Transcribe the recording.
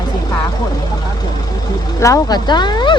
สิขาคน เราก็จ้า